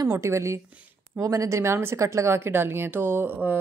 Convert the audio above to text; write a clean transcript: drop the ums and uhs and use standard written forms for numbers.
मोटी वाली, वो मैंने दरमियान में से कट लगा के डाली हैं। तो।